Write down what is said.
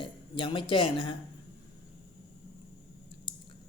ยังไม่แจ้งนะฮะ